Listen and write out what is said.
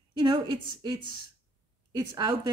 You know, it's out there.